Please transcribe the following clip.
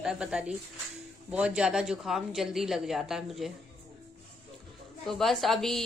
पता नहीं, बहुत ज़्यादा जुकाम जल्दी लग जाता है मुझे। तो बस अभी।